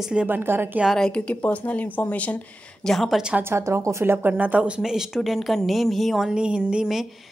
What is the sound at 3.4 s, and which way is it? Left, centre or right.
Speech, right.